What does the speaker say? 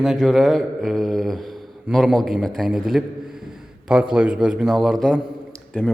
Görə normal qiymət təyin edilib. Parkla üzbəüz binalarda demək.